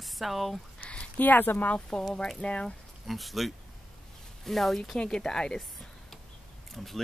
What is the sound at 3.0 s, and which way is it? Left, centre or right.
Speech, centre.